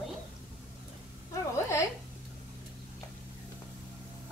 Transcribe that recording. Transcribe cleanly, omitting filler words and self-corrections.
Sao rủi vậy?